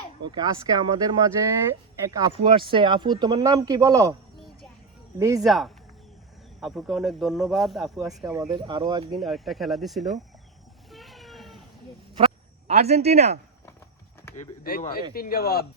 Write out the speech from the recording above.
ওকে, আজকে আমাদের মাঝে এক আপু আসছে। আপু, তোমার নাম কি বলো? লিজা। আপুকে অনেক ধন্যবাদ। আপু আজকে আমাদের আরো একদিন আরেকটা খেলা দিছিল। আর্জেন্টিনা। তিনটা বাদ।